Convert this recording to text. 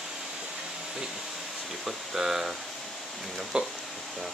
Okay, sige po. Yun lang po. At,